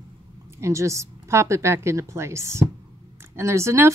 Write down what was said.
And just pop it back into place. And there's enough